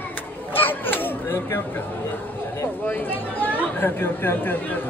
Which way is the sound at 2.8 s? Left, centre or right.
Left.